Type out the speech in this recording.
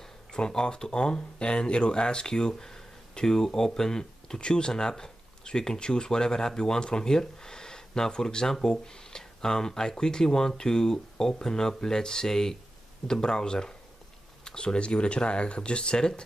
from off to on, and it'll ask you to choose an app, so you can choose whatever app you want from here. Now for example, I quickly want to open up, let's say, the browser. So let's give it a try. I have just set it.